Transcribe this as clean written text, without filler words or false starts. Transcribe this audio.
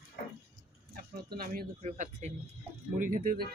আপনার মতন আমিও দুপুরে ভাত খাইনি, মুড়ি খেতে।